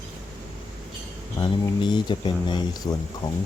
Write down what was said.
มาในมุมนี้จะเป็นในส่วนของ